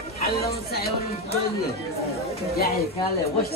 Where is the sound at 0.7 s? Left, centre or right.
Left.